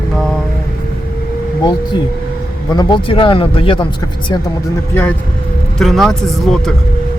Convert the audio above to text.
На болті. Бо на болті реально дає там з коефіцієнтом 1,5 13 злотих.